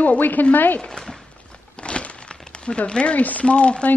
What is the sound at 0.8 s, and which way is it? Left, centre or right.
Speech, centre.